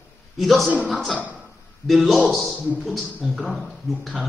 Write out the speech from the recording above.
It doesn't matter the laws you put on ground, you can.